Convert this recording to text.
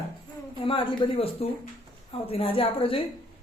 એમાં આટલી બધી વસ્તુ આવતી. ને આજે આપણે જોઈ.